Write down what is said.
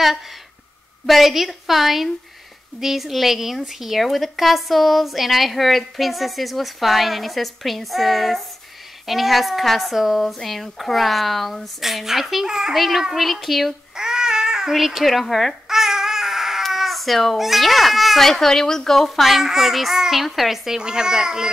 But I did find these leggings here with the castles, and I heard princesses was fine, and it says princess, and it has castles and crowns, and I think they look really cute on her. So yeah, so I thought it would go fine for this Theme Thursday. We have that little